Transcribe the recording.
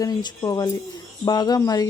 మరగనించుకోవాలి. బాగా మరిగి.